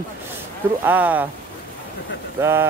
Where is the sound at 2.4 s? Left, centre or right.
Centre.